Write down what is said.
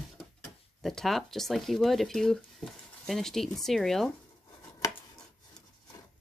the top just like you would if you finished eating cereal.